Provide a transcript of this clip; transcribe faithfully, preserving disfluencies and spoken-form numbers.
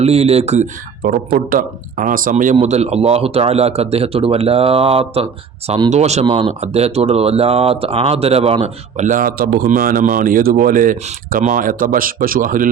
പള്ളിയിലേക്ക് പുറപ്പെട്ട ആ സമയം മുതൽ അള്ളാഹു തആലാക്ക് അദ്ദേഹത്തോട് വല്ലാത്ത സന്തോഷമാണ്, അദ്ദേഹത്തോട് വല്ലാത്ത ആദരവാണ്, വല്ലാത്ത ബഹുമാനമാണ്. ഏതുപോലെ കമാ യതബഷ്ബഷു അഹ്ലുൽ.